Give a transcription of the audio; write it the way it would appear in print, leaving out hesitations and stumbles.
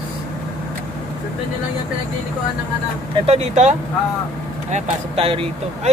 Sundan nyo lang yung pinaglilikuan ng ano. Ito dito? Ah. Ay, pasok tayo rito. Ay,